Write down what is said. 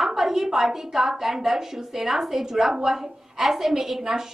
पर ही पार्टी का कैडर शिवसेना से जुड़ा हुआ है। ऐसे में एकनाथ।